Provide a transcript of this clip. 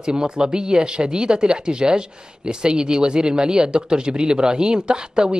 مطلبية شديدة الاحتجاج للسيد وزير المالية الدكتور جبريل إبراهيم تحتوي.